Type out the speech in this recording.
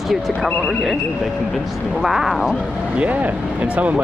You to come over here. They did. They convinced me. Wow. Yeah, and some of my